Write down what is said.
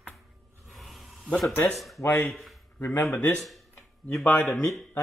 But the best way, remember this, you buy the meat.